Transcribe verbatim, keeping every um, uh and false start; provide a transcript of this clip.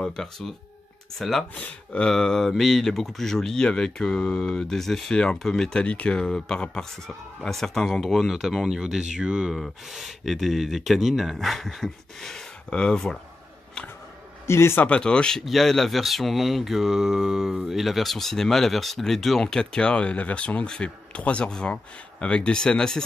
Perso, celle-là. Euh, mais il est beaucoup plus joli avec euh, des effets un peu métalliques euh, par, par, à certains endroits, notamment au niveau des yeux euh, et des, des canines. euh, voilà. Il est sympatoche. Il y a la version longue euh, et la version cinéma, la vers- les deux en quatre K. La version longue fait trois heures vingt avec des scènes assez